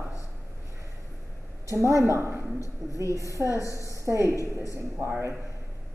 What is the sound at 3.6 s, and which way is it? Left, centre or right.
Speech, left.